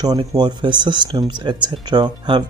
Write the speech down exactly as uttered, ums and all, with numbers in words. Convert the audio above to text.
Electronic warfare systems, et cetera have.